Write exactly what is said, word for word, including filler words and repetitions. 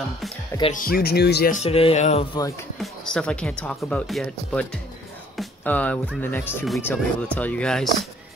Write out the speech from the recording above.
Um, I got huge news yesterday of like stuff I can't talk about yet, but uh, within the next two weeks I'll be able to tell you guys.